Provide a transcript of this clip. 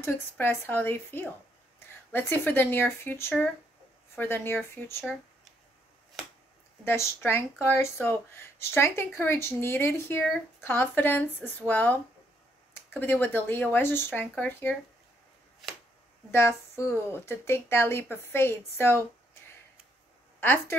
To express how they feel. Let's see for the near future. For the near future. The Strength card. So strength and courage needed here. Confidence as well. Could be with the Leo. Why is the Strength card here? The Fool. To take that leap of faith. So after